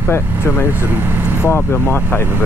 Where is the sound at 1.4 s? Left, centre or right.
Left.